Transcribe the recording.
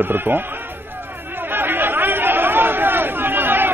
இருக்கோம்.